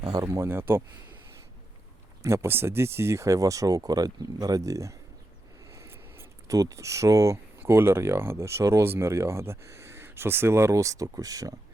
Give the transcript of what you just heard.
Гармонія, то посадіть її, хай ваше око радіє. Тут що колір ягоди, що розмір ягоди, що сила росту куща.